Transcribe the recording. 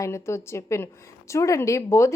ఆయనతో చెప్పెను. చూడండి,